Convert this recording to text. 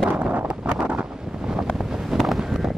(no speech)